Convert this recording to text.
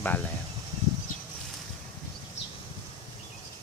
บานแล้ว